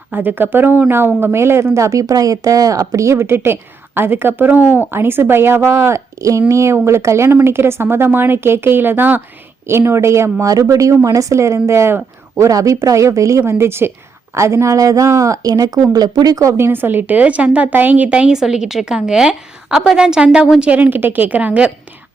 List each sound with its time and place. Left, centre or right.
0.1 s a woman's voice: right
6.8 s a woman's voice: right
7.3 s a woman's voice: right
9.6 s a woman's voice: right
10.6 s speech: right
12.4 s speech: right
13.5 s a woman's voice: right
14.3 s speech: right
16.4 s a woman's voice: right
16.7 s a woman's voice: right
18.3 s a woman's voice: centre
20.7 s a woman's voice: right